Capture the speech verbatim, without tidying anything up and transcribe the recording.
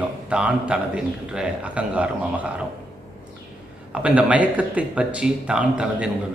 தான் தனது என்கின்ற அகங்காரம், அமகாரம். அப்போ இந்த மயக்கத்தை பற்றி தான் தனது என்கின்ற